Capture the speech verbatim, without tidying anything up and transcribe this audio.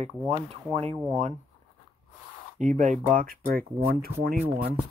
one twenty-one. eBay box break one twenty-one.